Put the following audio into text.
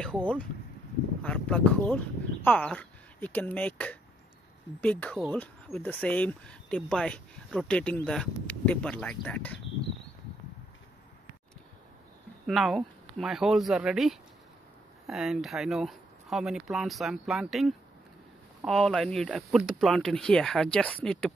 Hole or plug hole, or you can make big hole with the same tip by rotating the dibber like that. Now my holes are ready and I know how many plants I'm planting. All I need, I put the plant in here. I just need to